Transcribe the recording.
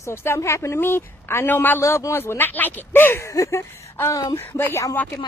So if something happened to me, I know my loved ones will not like it. But yeah, I'm walking my